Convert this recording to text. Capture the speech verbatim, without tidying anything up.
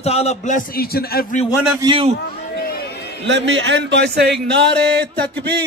Ta'ala bless each and every one of you. Let me end by saying Nare Takbir.